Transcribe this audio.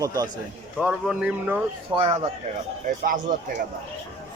কত আছে? সর্বনিম্ন 6,000 টাকা, এই 5,000 টাকা দাম।